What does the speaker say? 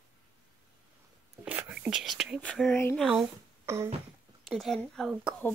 Just right for right now. And then I'll go.